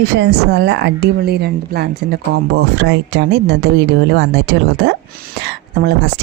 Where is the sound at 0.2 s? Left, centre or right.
Right.